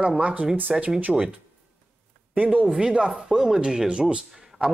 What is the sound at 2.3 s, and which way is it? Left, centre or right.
Speech, right.